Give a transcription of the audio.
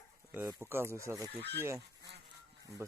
Показую все так, як є. Без